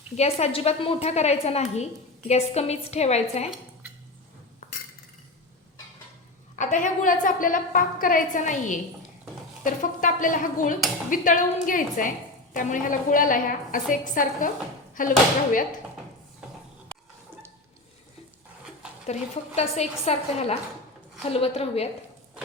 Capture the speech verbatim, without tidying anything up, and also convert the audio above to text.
Gas अजिबात मोठा करायचा नाही, गॅस कमीच ठेवायचा आहे. आता ह्या गुळाचा आपल्याला पाक करायचा नाहीये, तर फक्त आपल्याला हा गूळ वितळवून घ्यायचा आहे. त्यामुळे ह्याला गुळाला ह्या असं एकसारखं हलवत राहूयात. तर हे फक्त असं एकसारखं ह्याला हलवत राहूयात.